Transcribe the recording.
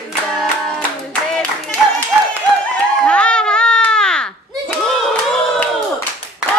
Anos de vida.